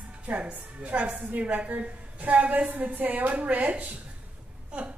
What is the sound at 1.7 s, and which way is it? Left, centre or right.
A woman's voice, right.